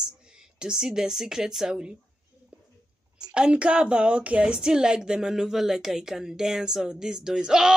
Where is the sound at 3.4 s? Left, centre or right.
Centre.